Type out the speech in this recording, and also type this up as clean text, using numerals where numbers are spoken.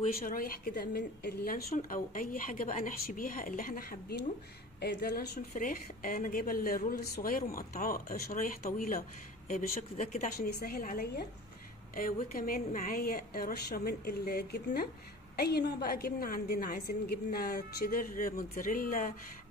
وشرايح كده من اللانشون أو اي حاجة بقى نحشي بيها اللي إحنا حابينه. ده لانشون فراخ، أنا جايبه الرول الصغير ومقطعاه شرايح طويلة بالشكل ده كده عشان يسهل عليا. وكمان معايا رشه من الجبنة، اي نوع بقى جبنه عندنا، عايزين جبنه تشيدر، موتزاريلا.